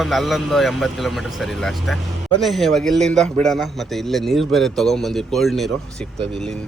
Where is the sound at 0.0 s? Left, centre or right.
Centre.